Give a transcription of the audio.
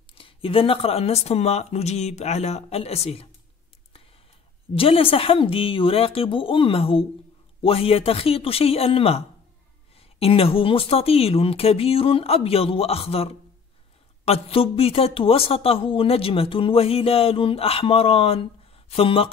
إذا نقرأ النص ثم نجيب على الأسئلة. جلس حمدي يراقب أمه وهي تخيط شيئا ما. إنه مستطيل كبير أبيض وأخضر، قد ثبتت وسطه نجمة وهلال أحمران، ثم.